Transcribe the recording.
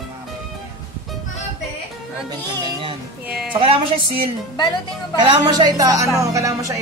Mga be. Open siya ganyan. Yeah. So, kailangan mo siya seal. Balutin mo pa. Kailangan mo siya Isa pa. Kailangan mo siya.